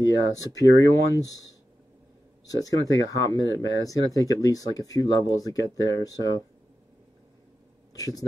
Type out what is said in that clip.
The superior ones. So it's going to take a hot minute, man. It's going to take at least like a few levels to get there, so shit's